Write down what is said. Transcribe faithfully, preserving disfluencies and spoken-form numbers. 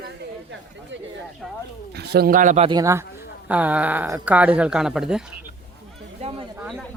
So இங்கால பார்த்தீங்கன்னா ஆஹ், காடுகள் காணப்படுது.